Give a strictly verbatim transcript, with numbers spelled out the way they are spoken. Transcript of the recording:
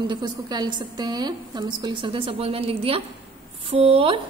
देखो इसको क्या लिख सकते हैं, हम इसको लिख सकते हैं, सपोज मैंने लिख दिया फोर।